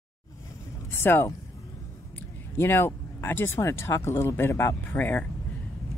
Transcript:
So, I just want to talk a little bit about prayer.